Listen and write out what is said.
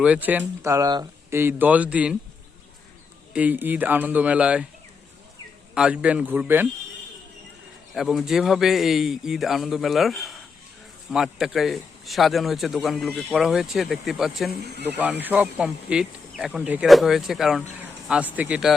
রয়েছেন তারা এই 10 দিন এই ঈদ আনন্দ মেলায় আসবেন, ঘুরবেন। এবং যেভাবে এই ঈদ আনন্দ মেলার মাঠটাকে সাজানো হয়েছে, দোকানগুলোকে করা হয়েছে, দেখতে পাচ্ছেন দোকান সব কমপ্লিট, এখন ঢেকে রাখা হয়েছে কারণ আজ থেকে এটা।